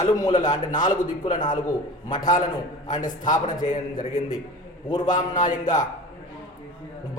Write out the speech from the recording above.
నలుమూలల అంటే నాలుగు దిక్కుల నాలుగు మఠాలను అంటే స్థాపన చేయడం జరిగింది. పూర్వామ్నాయంగా.